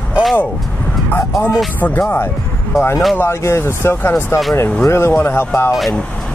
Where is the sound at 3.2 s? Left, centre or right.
Left.